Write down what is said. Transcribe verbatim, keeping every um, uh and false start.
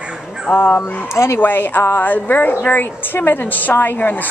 Um, anyway, uh, very, very timid and shy here in the